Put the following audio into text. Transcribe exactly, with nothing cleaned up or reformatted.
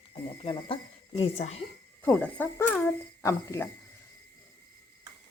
आणि आपल्याला आता घ्यायचा आहे थोडासा भात आमटीला.